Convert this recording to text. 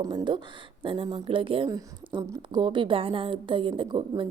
ಬಂದು ನನ್ನ ಮಗಳಿಗೆ ಗೋಬಿ ಬ್ಯಾನ್ ಆದಾಗಿಂದ ಗೋಬಿ.